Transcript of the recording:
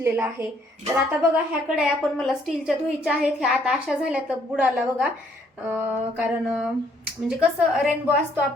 आहे. तर आता बघा, ह्या कढया पण मला स्टीलच्या धुवायच्या आहेत. ह्या आता अशा झाल्या तर बुडाला बघा, कारण म्हणजे कसं रेनबो असतो.